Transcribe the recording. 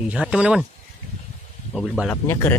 Lihat teman-teman, mobil balapnya keren.